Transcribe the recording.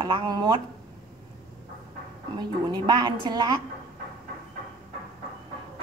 รังมด มาอยู่ในบ้านฉันละ